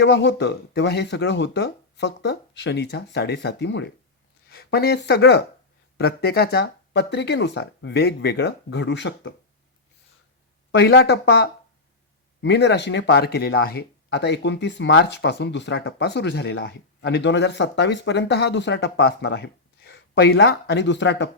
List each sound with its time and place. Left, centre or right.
0.0 s speech: left
10.7 s speech: left